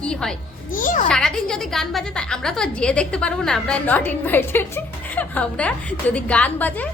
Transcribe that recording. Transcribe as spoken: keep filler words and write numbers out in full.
কি হয়। সারাদিন যদি গান বাজে, তা আমরা তো আর যেয়ে দেখতে পারবো না, আমরা not invited. আমরা যদি গান বাজে।